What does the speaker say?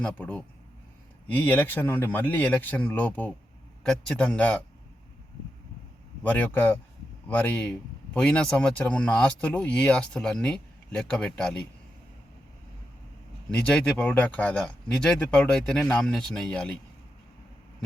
ఉన్నప్పుడు ఈ ఎలక్షన్ నుండి మళ్ళీ ఎలక్షన్ లోపు ఖచ్చితంగా వారి పోయిన సంవత్సరం ఉన్న ఆస్తులు, ఈ ఆస్తులన్నీ లెక్క పెట్టాలి. నిజాయితీ పరుడా కాదా? నిజాయితీ పరుడు అయితేనే నామినేషన్ వెయ్యాలి.